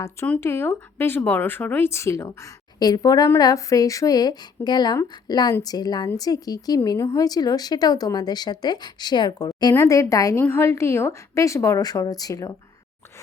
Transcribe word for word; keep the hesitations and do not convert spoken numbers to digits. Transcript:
বাথরুমটিও বেশ বড়সড়ই ছিল। এরপর আমরা ফ্রেশ হয়ে গেলাম লাঞ্চে। লাঞ্চে কী কী মেনু হয়েছিল সেটাও তোমাদের সাথে শেয়ার করব। এনাদের ডাইনিং হলটিও বেশ বড় সড়ো ছিল।